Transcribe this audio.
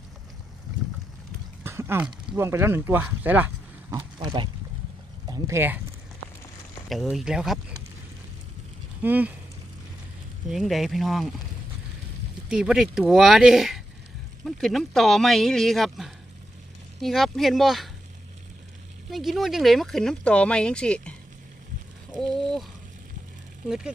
เอ้าล่วงไปแล้วหนึ่งตัวใส่ละเอาไปไป ของแพร เจออีกแล้วครับ ยังไดพี่น้อง ตีบ่ได้ตัวดิ มันขึ้นน้ำต่อไหมอีหลีครับ นี่ครับเห็นบ่ ไม่กินนู่นจังเลยมาขึ้นน้ำต่อไหมยังสิ โอ้ เงึดคือ